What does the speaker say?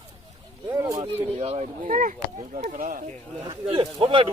সবলাই।